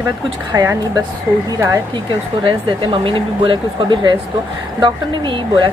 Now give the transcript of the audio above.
बाद कुछ खाया नहीं, बस सो ही रहा है। ठीक है, उसको रेस्ट देते हैं। मम्मी ने भी बोला कि उसको अभी रेस्ट दो, डॉक्टर ने भी यही बोला।